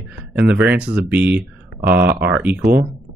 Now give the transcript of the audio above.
and the variances of B are equal.